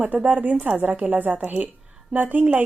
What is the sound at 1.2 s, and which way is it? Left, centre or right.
A woman's voice, right.